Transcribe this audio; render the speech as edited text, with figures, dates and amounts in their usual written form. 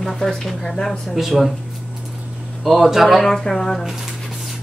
My first king crab. That was so Which one? Oh, Charlotte. The one in North Carolina.